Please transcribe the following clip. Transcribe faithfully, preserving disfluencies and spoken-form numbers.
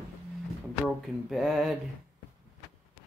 A broken bed.